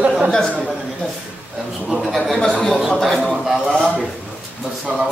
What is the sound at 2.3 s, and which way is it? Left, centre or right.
Speech, centre.